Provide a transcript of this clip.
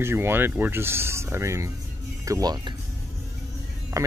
You want it, or just, I mean, good luck. I mean,